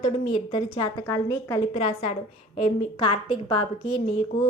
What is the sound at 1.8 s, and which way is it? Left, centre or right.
A woman's voice, left.